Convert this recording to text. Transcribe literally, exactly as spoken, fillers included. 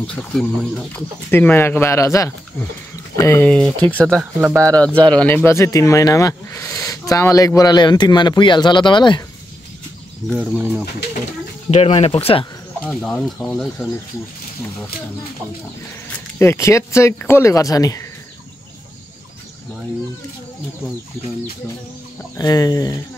छ तिन महिनाको। तिन महिनाको बाह्र हजार। ए ठिक छ त। ल बाह्र हजार भनेपछि तिन महिनामा चामल एक बोरा ल्यायो भने तिन महिना पुगिहाल्छ होला तपाईँलाई? डेढ महिना पुग्छ। डेढ महिना पुग्छ? धान छँदैछ नि, बस्छ। ए खेत चाहिँ कसले गर्छ नि? भाइ उतातिर नि छ। ए।